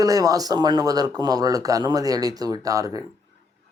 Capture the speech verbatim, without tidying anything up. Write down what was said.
வாசம் பண்ணுவதற்கும் அவர்களுக்கு அனுமதி அளித்து விட்டார்கள்.